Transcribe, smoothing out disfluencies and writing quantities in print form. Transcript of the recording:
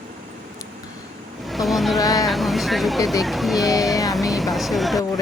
তো বন্ধুরা, এখন সিজুকে দেখিয়ে আমি বাসে উঠে পড়ে।